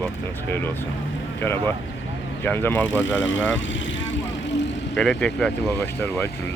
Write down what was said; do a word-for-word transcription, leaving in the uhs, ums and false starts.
Vaxtınız xeyir olsun. Gəl bax, Gəncə mal bazarından belə dekorativ ağaclar var, güllü.